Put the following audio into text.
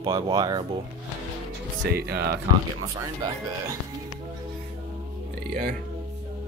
By Wireable. As you can see, I can't get my phone back there. There you go.